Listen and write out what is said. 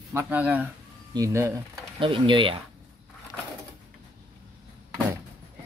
Mắt nó nhìn nó bị nhòe. Đây.